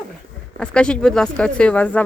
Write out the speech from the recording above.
А скажіть, будь ласка, оцей у вас.